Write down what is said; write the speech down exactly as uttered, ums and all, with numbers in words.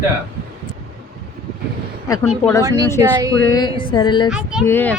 এখন পড়াশোনা শেষ করে স্যারেল্যাক্স খেয়ে।